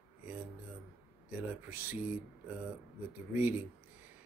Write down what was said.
And then I proceed with the reading.